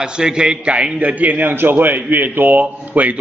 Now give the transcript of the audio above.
所以可以感应的电量就会越多，会。